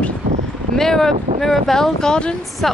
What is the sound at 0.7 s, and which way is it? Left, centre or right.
Speech, centre.